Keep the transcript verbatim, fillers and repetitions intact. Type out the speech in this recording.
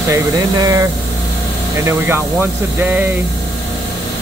Save it in there. And then we got once a day.